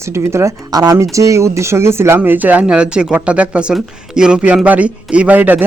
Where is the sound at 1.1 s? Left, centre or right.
Right; by 4.3 s centre.